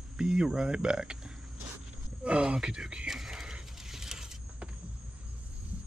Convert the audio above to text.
Be right back. Okie dokie.